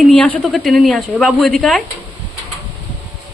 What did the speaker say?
নিয়ে আসো, তোকে টেনে নিয়ে আসো। বাবু এদিকে আয়।